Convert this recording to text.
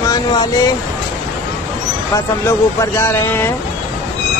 वाले बस हम लोग ऊपर जा रहे हैं।